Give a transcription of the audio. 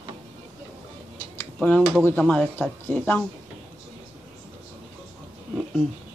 Poner un poquito más de salsita.